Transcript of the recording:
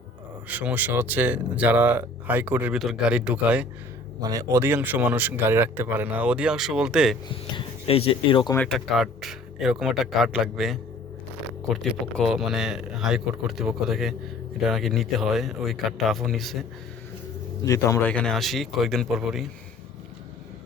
সমস্যা হচ্ছে যারা হাইকোর্টের ভিতর গাড়ি ঢুকায়, মানে অধিকাংশ মানুষ গাড়ি রাখতে পারে না। অধিকাংশ বলতে এই যে এরকম একটা কার্ড, এরকম একটা কার্ড লাগবে কর্তৃপক্ষ, মানে হাইকোর্ট কর্তৃপক্ষ থেকে এটা নাকি নিতে হয়। ওই কার্ডটা আপু নিছে, যেহেতু আমরা এখানে আসি কয়েকদিন পর পরই।